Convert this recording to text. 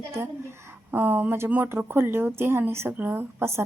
म्हणजे मोटर खोलली होती आणि सगळं पसारा.